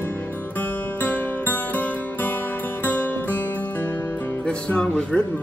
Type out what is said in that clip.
This song was written